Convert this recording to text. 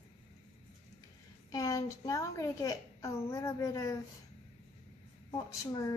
And now I'm going to get a little bit of Ultramarine.